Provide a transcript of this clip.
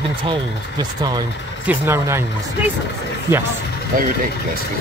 Been told this time, give no names. Police officers? Yes. Very ridiculous.